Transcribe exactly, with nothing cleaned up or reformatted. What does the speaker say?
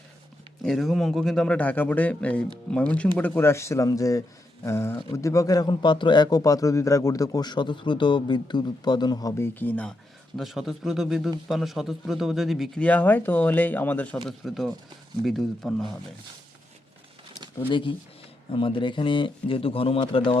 এরকম অঙ্ক কিন্তু আমরা ঢাকা বোর্ডে, এই ময়মনসিংহ বোর্ডে করে আসছিলাম যে উদ্দীপকের এখন পাত্র এক ও পাত্র দুই দ্বারা গঠিত কোষ স্বতঃস্ফূর্ত বিদ্যুৎ উৎপাদন হবে কি না। অর্থাৎ স্বতঃস্ফূর্ত বিদ্যুৎ উৎপন্ন, স্বতঃস্ফূর্ত যদি বিক্রিয়া হয় তাহলেই আমাদের স্বতঃস্ফূর্ত বিদ্যুৎ উৎপন্ন হবে। তো দেখি আমাদের এখানে যেহেতু ঘনমাত্রা দেওয়া।